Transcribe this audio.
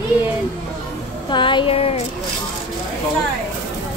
Ayan. Fire.